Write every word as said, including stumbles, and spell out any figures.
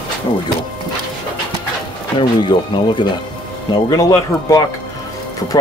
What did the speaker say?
There we go. There we go. Now look at that. Now we're gonna let her buck for probably